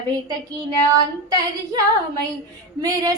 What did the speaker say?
వెతకిన అంతర్యామై.